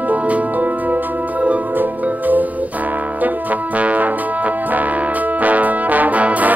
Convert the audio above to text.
(no speech)